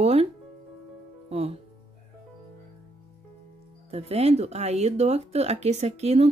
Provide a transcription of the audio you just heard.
Ó. Tá vendo? Aí eu dou aqui, esse aqui não.